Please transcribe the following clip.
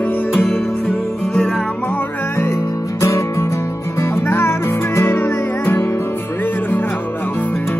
You to prove that I'm alright. I'm not afraid of the end, I'm afraid of how I'll finish.